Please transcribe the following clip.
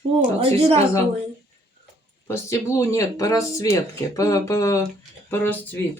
О, Олексій сказав. Одинаковые. По стеблу нет, по расцветке, по расцветке.